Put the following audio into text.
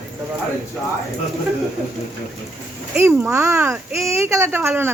এই মা, এই কালারটা ভালো না।